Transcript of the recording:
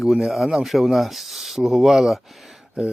Вони, а нам ще вона слугувала.